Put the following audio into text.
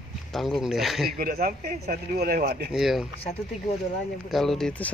Tanggung dia. 13 dak sampai, 12 lewat. Iya. 13 tu lah nyebut. Kalau di itu.